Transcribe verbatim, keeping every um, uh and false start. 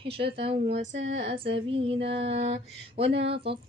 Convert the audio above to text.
وساء سبيلا. ولا.